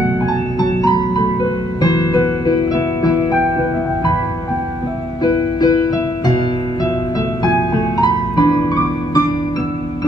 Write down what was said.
(no speech)